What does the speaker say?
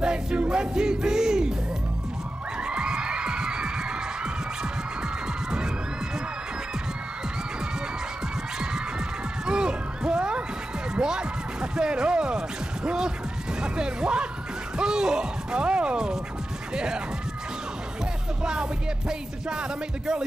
Thanks to MTV. Huh? What? I said, huh? I said, what? Oh. Yeah. Where's the fly? We get paid to try to make the girlies.